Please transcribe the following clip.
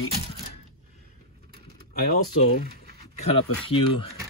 I also cut up a few